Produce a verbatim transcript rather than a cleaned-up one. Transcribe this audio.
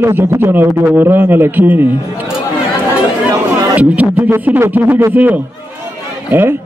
Sijakuja na Odi wa Murang'a, lakini tupige sio, tupige sio, eh?